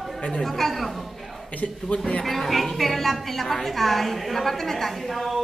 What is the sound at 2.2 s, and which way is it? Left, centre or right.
A woman's voice, centre.